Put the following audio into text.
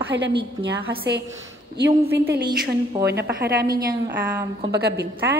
Napakalamig niya kasi yung ventilation po, napakarami niyang kumbaga bintana.